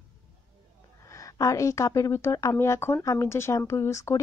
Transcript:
আর এই কাপের ভিতর আমি এখন যে শ্যাম্পু ইউজ করি।